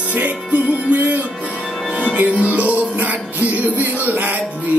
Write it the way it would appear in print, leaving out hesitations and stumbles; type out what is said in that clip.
Shake the wind in love, not giving lightning.